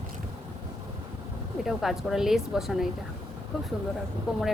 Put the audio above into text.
এটাও কাজ করা, লেস বসানো, এটা খুব সুন্দর। আর কোমরে।